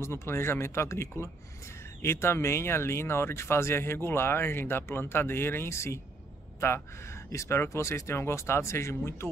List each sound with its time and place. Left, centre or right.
0.0 s speech: left
7.3 s speech: left